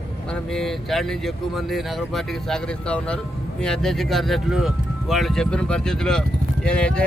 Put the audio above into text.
మనం మీ సైడ్ నుంచి ఎక్కువ మంది నగర పార్టీకి సహకరిస్తూ ఉన్నారు. మీ అధ్యక్ష కార్యదర్శులు వాళ్ళు చెప్పిన పరిస్థితుల్లో ఏదైతే.